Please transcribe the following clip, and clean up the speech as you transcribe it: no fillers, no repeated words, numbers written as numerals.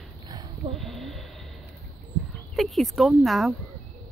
I think he's gone now.